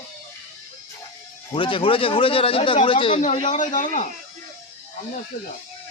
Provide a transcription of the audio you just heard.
ঘুরেছে ঘুরেছে ঘুরেছে রাজীব দা ঘুরেছে। ওই জায়গাটাই দাঁড়ো না, সামনে আসতে যা।